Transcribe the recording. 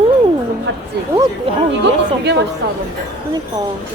봤지? 오, 야, 이것도 되게 맛있다 하던데. 그니까.